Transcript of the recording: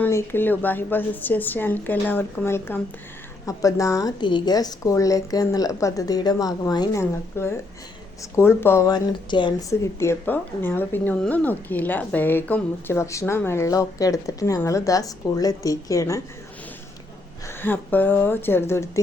ലുബാഹിബ sisters ചാനലിലേക്ക് എല്ലാവർക്കും welcome. അപ്പോൾ ദാ തിരികെ സ്കൂളിലേക്ക് എന്നുള്ള പദ്ധതിയുടെ ഭാഗമായി ഞങ്ങൾക്ക് സ്കൂൾ പോകാനൊരു ചാൻസ് കിട്ടിയപ്പോൾ ഞങ്ങൾ പിന്നെ ഒന്നും നോക്കിയില്ല. വേഗം ഉച്ചഭക്ഷണം വെള്ളമൊക്കെ എടുത്തിട്ട് ഞങ്ങൾ ഇതാ സ്കൂളിലെത്തിക്കുകയാണ്. അപ്പോൾ ചെറുതുരുത്തി.